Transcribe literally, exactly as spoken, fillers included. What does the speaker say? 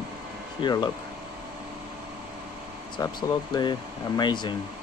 Here, look. It's absolutely amazing.